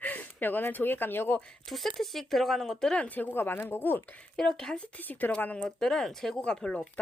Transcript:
요거는 조개감. 요거 두 세트씩 들어가는 것들은 재고가 많은 거고, 이렇게 한 세트씩 들어가는 것들은 재고가 별로 없다.